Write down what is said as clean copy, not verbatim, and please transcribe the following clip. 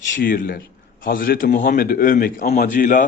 Şiirler Hazreti Muhammed'i övmek amacıyla.